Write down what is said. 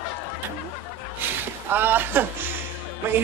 Mainit.